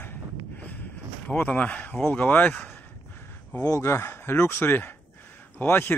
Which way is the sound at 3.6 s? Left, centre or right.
Left.